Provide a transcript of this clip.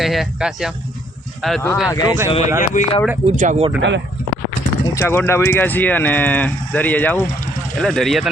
હે કાશ્યામ. અરે તું કઈ આપણે ઊંચા કોટડા, ઊંચા કોટડા પડી ગયા છીએ અને દરિયે જવું એટલે દરિયા તો.